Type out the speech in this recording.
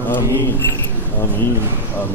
Аминь. Аминь. Аминь.